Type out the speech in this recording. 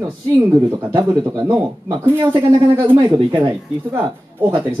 シングルとかダブルとかの、まあ、組み合わせがなかなかうまいこといかないっていう人が多かったりする。